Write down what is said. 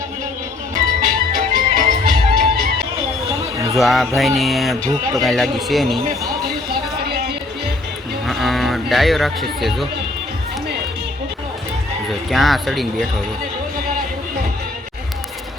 જો આ ભાઈને ભૂખ તો કાંઈ લાગી છે નહીં. હા, ડાયો રાક્ષસ છે. જો જો ક્યાં ચડીને બેઠો છો.